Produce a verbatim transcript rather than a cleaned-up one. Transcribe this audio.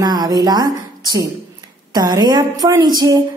આવેલા છે. તારે આપવાની છે.